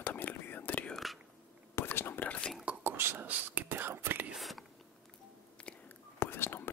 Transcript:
También el vídeo anterior. Puedes nombrar 5 cosas que te hagan feliz. Puedes nombrar.